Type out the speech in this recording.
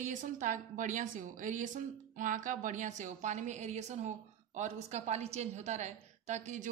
Aeration बढ़िया से हो, एरिएशन वहाँ का बढ़िया से हो, पानी में एरिएशन हो और उसका पानी चेंज होता रहे, ताकि जो।